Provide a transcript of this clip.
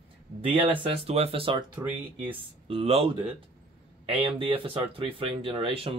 DLSS to FSR3 is loaded. AMD FSR3 frame generation